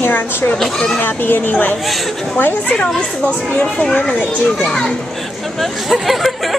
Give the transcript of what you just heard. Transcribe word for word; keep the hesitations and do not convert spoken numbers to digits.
Hair, I'm sure it'll make them happy anyway. Why is it always the most beautiful women that do that? I'm not sure.